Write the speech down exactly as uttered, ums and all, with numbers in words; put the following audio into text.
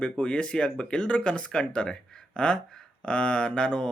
A C ಆಗಬೇಕು, ಎಲ್ಲರೂ ಕನಸು ಕಾಣ್ತಾರೆ. ನಾನು.